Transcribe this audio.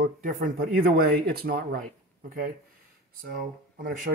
Look different, but either way, it's not right, okay? So I'm going to show